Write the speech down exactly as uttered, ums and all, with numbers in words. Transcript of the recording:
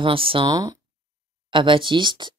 Vincent, à Baptiste.